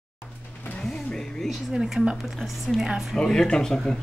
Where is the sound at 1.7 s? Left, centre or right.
Centre.